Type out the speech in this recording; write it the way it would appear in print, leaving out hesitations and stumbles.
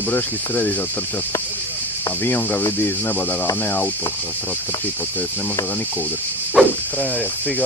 Breški sredi za trčat. Avion ga vidi iz neba, da ga, a ne auto kad trči po cesti, ne može ga niko udriti. Trener je figa.